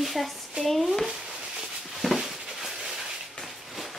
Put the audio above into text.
Interesting.